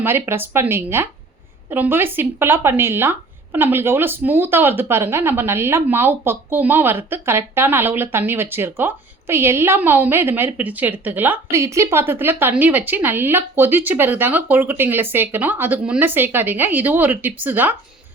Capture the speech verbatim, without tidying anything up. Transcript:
மாதிரி ப்ரெஸ் பண்ணிங்க. ரொம்பவே சிம்பிளாக பண்ணிடலாம். இப்போ நம்மளுக்கு எவ்வளோ ஸ்மூத்தாக வருது பாருங்கள். நம்ம நல்லா மாவு பக்குவமாக வரது கரெக்டான அளவில் தண்ணி வச்சுருக்கோம். இப்போ எல்லா மாவுமே இது மாதிரி பிரித்து எடுத்துக்கலாம். ஒரு இட்லி பாத்திரத்தில் தண்ணி வச்சு நல்லா கொதிச்சு பிறகு தாங்க கொழுக்கட்டைங்களை சேர்க்கணும். அதுக்கு முன்னே சேர்க்காதீங்க. இதுவும் ஒரு டிப்ஸு தான்.